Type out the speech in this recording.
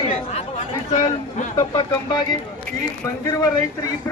ಶ್ರೀಶೈಲ್ ಮುತ್ತಪ್ಪ ಕಂಬಾಗಿ. ಈಗ ಬಂದಿರುವ ರೈತರು ಇಬ್ರು.